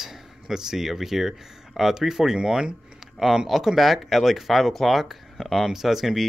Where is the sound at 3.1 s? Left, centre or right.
Centre.